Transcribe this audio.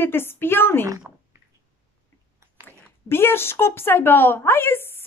Te speel nie. Beer skop sy bal. Hy is